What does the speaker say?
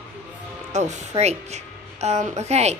Oh, freak. Okay.